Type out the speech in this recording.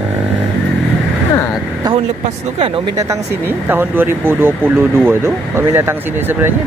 Nah, tahun lepas tu kan Omin datang sini, tahun 2022 tu Omin datang sini sebenarnya.